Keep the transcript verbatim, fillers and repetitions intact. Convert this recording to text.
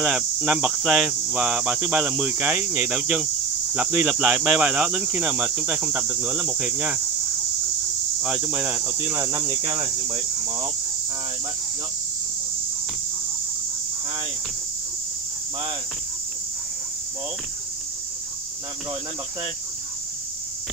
Là năm bật xe và bài thứ ba là mười cái nhảy đảo chân. Lặp đi lặp lại ba bài đó đến khi nào mà chúng ta không tập được nữa là một hiệp nha. Rồi chuẩn bị nè, đầu tiên là năm nhảy cao này, chuẩn bị một, hai, ba, vô. hai, ba, bốn, năm, rồi năm bật xe.